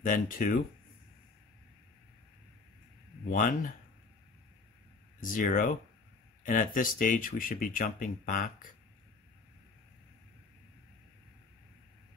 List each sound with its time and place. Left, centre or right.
0.0 s speech: left
3.3 s speech: left
5.2 s speech: left